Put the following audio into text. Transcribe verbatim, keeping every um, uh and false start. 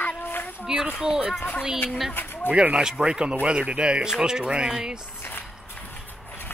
It's beautiful. It's clean. We got a nice break on the weather today. It's supposed to rain. Nice.